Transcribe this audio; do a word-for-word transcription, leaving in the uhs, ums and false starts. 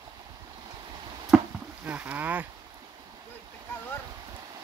Ajá. Soy pescador.